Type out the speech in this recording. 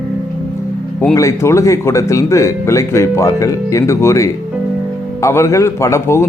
உங்களை தொழுகை கூடத்திலிருந்து விலக்கி வைப்பார்கள் என்று கூறி அவர்கள் படப்போகும்.